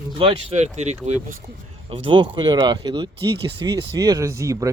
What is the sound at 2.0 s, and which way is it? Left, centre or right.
Speech, right.